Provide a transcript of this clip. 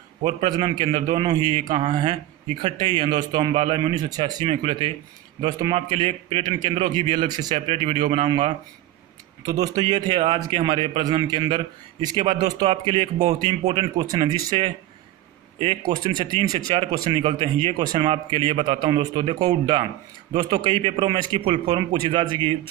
और प्रजनन केंद्र दोनों ही कहाँ हैं, इकट्ठे ही हैं दोस्तों। अम्बाला में 1986 में खुले थे। दोस्तों मैं आपके लिए पर्यटन केंद्रों की भी अलग से सेपरेट वीडियो बनाऊंगा। तो दोस्तों ये थे आज के हमारे प्रजनन केंद्र। इसके बाद दोस्तों आपके लिए एक बहुत ही इंपॉर्टेंट क्वेश्चन है, जिससे एक क्वेश्चन से 3 से 4 क्वेश्चन निकलते हैं। ये क्वेश्चन मैं आपके लिए बताता हूँ दोस्तों। देखो उड्डा, दोस्तों कई पेपरों में इसकी फुल फॉर्म पूछी जा चुकी।